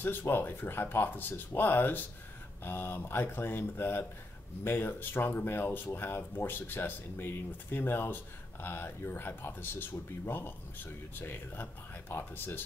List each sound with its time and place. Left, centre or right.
0.0 s speech: left